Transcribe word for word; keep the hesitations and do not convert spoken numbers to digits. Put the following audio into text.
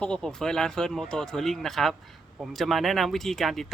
พบกับผมเฟิร์สร้านเฟิร์สโมโตทัวริงนะครับ ผมจะมาแนะนำวิธีการติด